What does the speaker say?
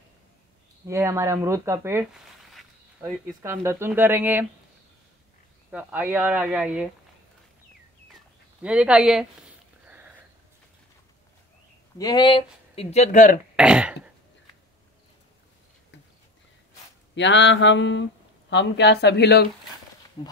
ये है हमारे अमरूद का पेड़ और इसका हम दतुन करेंगे। तो आइए और आगे आइए, ये दिखाइए, ये है इज्जत घर। यहाँ हम क्या सभी लोग।